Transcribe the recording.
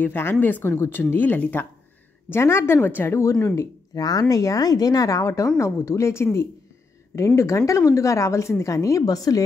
Fan వేసుకుని కూర్చుంది లలిత. జనార్దన్ వచ్చాడు ఊరు నుండి. రాన్నయ్య, ఇదేనా రావటం నవ్వుతూ లేచింది. 2 గంటల ముందుగా రావాల్సింది కానీ బస్సు.